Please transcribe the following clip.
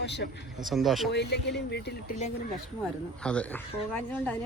സന്തോഷം. പോയില്ലെങ്കിലും വീട്ടിലിട്ടില്ലെങ്കിലും വിഷമമായിരുന്നു. അതെ. പോകാഞ്ഞുകൊണ്ട്. അതിന്.